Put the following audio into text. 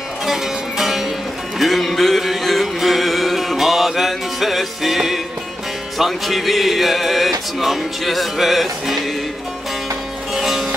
Gümbür gümbür maden sesi, sanki Vietnam kisvesi.